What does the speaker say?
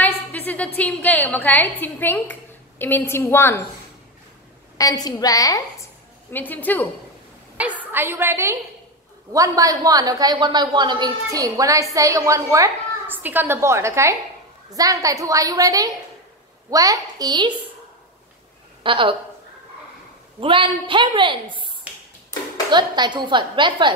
Guys, this is the team game, okay? Team pink, it means team one. And team red, it means team two. Guys, are you ready? One by one, okay? One by one of each team. When I say one word, stick on the board, okay? Giang Tài Thu, are you ready? Where is... Uh-oh. Grandparents. Good, Tài Thu first. Red first.